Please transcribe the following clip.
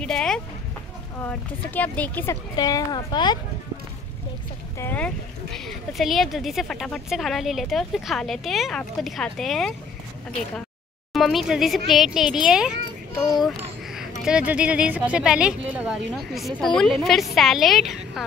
है और जैसे कि आप देख ही सकते हैं, यहाँ पर देख सकते हैं। तो चलिए अब जल्दी से फटाफट से खाना ले लेते हैं और फिर खा लेते हैं, आपको दिखाते हैं आगे का। मम्मी जल्दी से प्लेट ले रही है, तो चलो जल्दी जल्दी सबसे पहले लगा रही हूँ ना, स्पून, फिर सैलेड। हाँ।